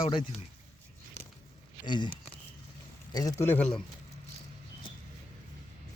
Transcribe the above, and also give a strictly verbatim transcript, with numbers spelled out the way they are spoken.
উঠাইতে হবে। এই যে এই যে তুলে ফেললাম।